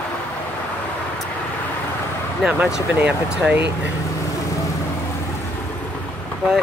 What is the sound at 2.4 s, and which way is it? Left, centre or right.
Speech, centre.